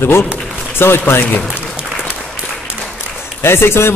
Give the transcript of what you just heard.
को समझ पाएंगे। ऐसे एक समय।